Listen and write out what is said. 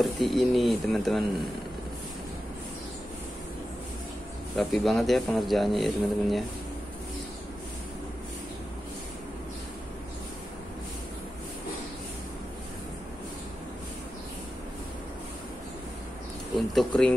Seperti ini teman-teman. Rapi banget ya pengerjaannya ya teman-teman ya. Untuk ring